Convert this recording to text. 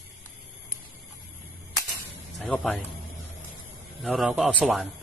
ใส่เข้าไป แล้วเราก็เอาสว่าน